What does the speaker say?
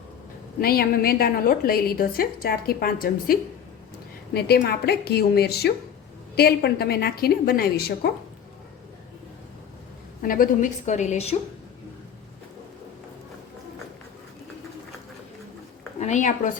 અને અહીંયા મેં મેંદાનો લોટ લઈ લીધો છે 4થી 5 ચમચી, ને તેમાં આપણે ઘી ઉમેરશું. તેલ પણ તમે નાખીને બનાવી શકો. અને બધું મિક્સ કરી લઈશું. અને અહીંયા આપણો